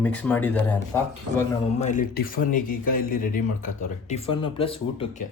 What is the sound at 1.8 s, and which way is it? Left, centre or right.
Speech, left.